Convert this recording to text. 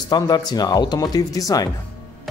Standards in automotive design.